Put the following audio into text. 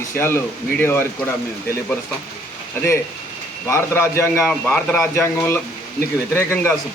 విషయాలు మీడియా వారికి కూడా మేము తెలియపరుస్తాం. అదే భారత రాజ్యాంగానికి వ్యతిరేకంగా.